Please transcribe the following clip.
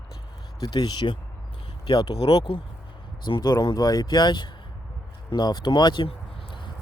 2005 року з мотором 2.5 на автоматі.